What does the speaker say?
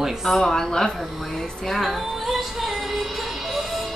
Voice. Oh, I love her voice, yeah.